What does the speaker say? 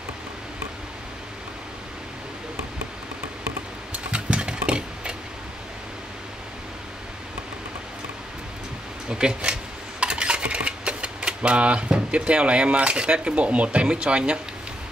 Ok. Và tiếp theo là em sẽ test cái bộ một tay mic cho anh nhé.